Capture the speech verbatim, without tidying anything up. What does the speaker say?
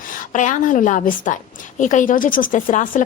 ప్రయాణాలు లాభిస్తాయి. ఇక ఈ రోజు చూస్తే స్థిరాస్తుల.